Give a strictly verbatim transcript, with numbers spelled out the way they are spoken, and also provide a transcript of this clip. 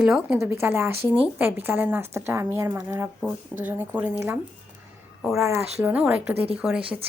কিন্তু বিকালে আসেনি, তাই বিকালের নাস্তাটা আমি আর মানার আপু দুজনে করে নিলাম। ওরা আর আসলো না, ওরা একটু দেরি করে এসেছে।